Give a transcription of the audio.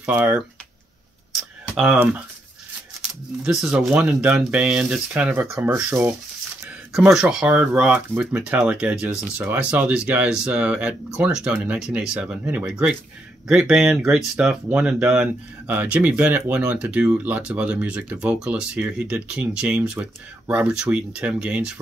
Fire. This is a one and done band. It's kind of a commercial hard rock with metallic edges. And so I saw these guys at Cornerstone in 1987. Anyway, great, great band, great stuff, one and done. Jimmy Bennett went on to do lots of other music. The vocalist here, he did King James with Robert Sweet and Tim Gaines.